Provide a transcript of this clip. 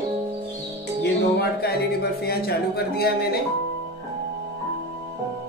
ये 2 वाट का LED bulb यहाँ चालू कर दिया है मैंने।